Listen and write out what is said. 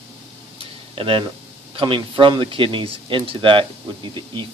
And then coming from the kidneys into that would be the